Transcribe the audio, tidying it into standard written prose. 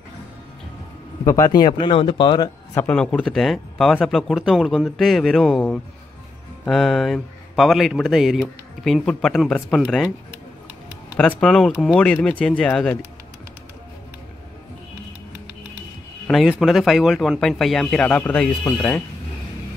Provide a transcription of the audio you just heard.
இப்போ பார்த்தீங்க அப்படின்னா நான் வந்து பவர் சப்ளை நான் கொடுத்துட்டேன். பவர் சப்ளை கொடுத்து உங்களுக்கு வந்துட்டு வெறும் பவர் லைட் மட்டும் தான் எரியும். இப்போ input button press பண்ணுறேன். ப்ரெஸ் பண்ணாலும் உங்களுக்கு மோடு எதுவுமே சேஞ்சே ஆகாது. நான் யூஸ் பண்ணுறது 5 volt 1.5 ampere adapter தான் யூஸ் பண்ணுறேன்.